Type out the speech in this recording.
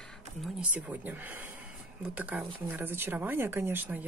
Но не сегодня. Вот такая вот у меня разочарование, конечно.